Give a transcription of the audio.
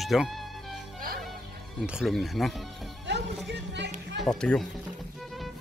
وجده. ندخلوا من هنا patio.